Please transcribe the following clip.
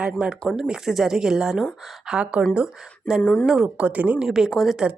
Add ಮಾಡಿಕೊಂಡು mixie ಜಾರಿಗೆ ಎಲ್ಲನೂ ಹಾಕ್ಕೊಂಡು ನಾನು ನುಣ್ಣಗೆ ರುಬ್ಕೋತೀನಿ. ನೀವು ಬೇಕು ಅಂದರೆ.